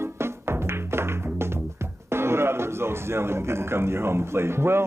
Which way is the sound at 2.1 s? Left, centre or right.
Right.